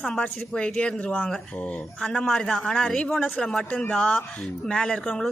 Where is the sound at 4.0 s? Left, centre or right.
Centre.